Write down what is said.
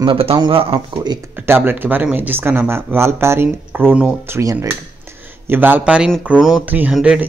मैं बताऊंगा आपको एक टैबलेट के बारे में जिसका नाम है वालपैरिन क्रोनो 300। ये वालपैरिन क्रोनो 300।